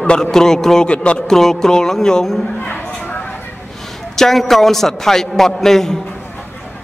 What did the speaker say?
ដុតគ្រុលគ្រុល គេដុតគ្រុលគ្រុលហ្នឹងញោម។ ចឹងកូនសទ្ធិបុត្រនេះ។